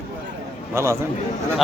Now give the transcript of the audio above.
ভালো আছেন?